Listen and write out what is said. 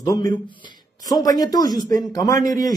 དོམ་མི་རུག། སོང་པ་ངས་ཏོ་ཞུས་པིན་ཀ་མན་ཨེ་རི་ཡའི་